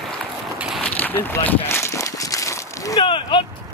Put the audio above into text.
This black guy. No! Oh.